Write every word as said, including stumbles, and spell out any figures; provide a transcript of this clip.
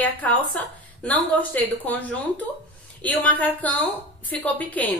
A calça, não gostei do conjunto e o macacão ficou pequeno.